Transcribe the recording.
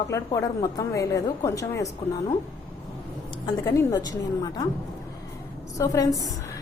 Chocolate powder మొత్తం వేయలేదు, కొంచెం వేసుకున్నాను, అందుకని ఇన్ని వచ్చినాయి అనమాట. So friends,